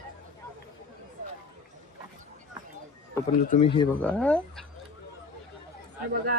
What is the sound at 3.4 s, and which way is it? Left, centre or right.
Speech, centre.